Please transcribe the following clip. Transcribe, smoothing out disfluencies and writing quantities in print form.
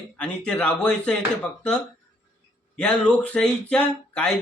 आणि ते राबवायचं आहे ते फक्त या लोकशाहीच्या.